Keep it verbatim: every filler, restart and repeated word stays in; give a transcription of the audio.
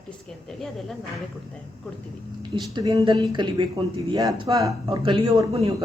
ಪ್ರಾಕ್ಟೀಸ್ಗೆ ಅಂತೇಳಿ ಅದೆಲ್ಲ ನಾವೇ ಕೊಡ್ತಾ ಕೊಡ್ತೀವಿ. ಇಷ್ಟು ದಿನದಲ್ಲಿ ಕಲಿಬೇಕು ಅಂತಿದೆಯಾ ಅಥವಾ ಅವ್ರು ಕಲಿಯೋವರೆಗೂ ನೀವು?